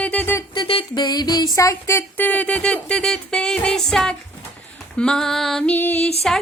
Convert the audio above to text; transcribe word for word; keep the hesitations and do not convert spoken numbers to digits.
Düt düt düt baby shark düt düt düt düt düt baby shark. Mommy shark.